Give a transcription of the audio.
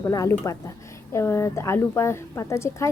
মানে আলু পাতা। এবার আলু পাতা যে খায়।